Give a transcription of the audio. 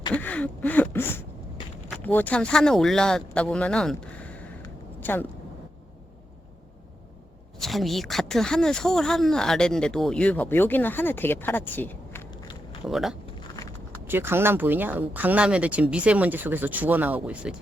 뭐 참 산을 올라다 보면은 참 이 같은 하늘, 서울 하늘 아래인데도 여기 봐봐. 여기는 하늘 되게 파랗지. 봐봐라. 저기 강남 보이냐? 강남에도 지금 미세먼지 속에서 죽어나가고 있어. 지금.